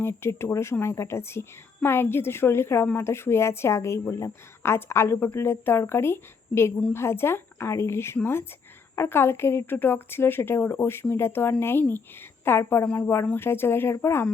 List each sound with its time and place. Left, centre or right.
0.0 s a woman's voice: left
12.8 s a woman's voice: left